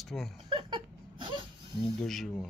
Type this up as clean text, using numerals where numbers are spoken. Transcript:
Не дожила.